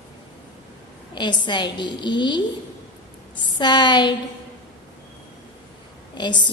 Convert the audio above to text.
SIDE, side. S.